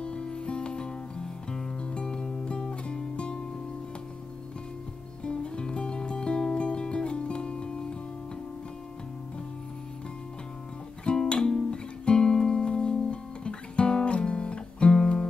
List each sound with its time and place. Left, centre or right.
0.0 s music: left
1.8 s music: left
5.2 s music: left
11.1 s music: left
11.3 s guitar: left
12.0 s music: left